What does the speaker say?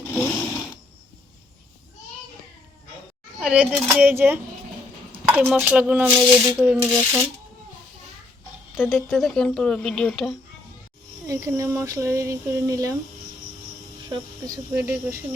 আর এদের দিয়ে যে এই মশলাগুলো আমি রেডি করে নিব এখন। তো দেখতে থাকেন পুরো ভিডিওটা। এখানে মশলা রেডি করে নিলাম, সব কিছু বেডে কষে।